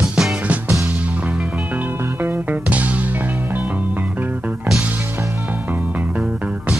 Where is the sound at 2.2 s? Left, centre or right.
Right.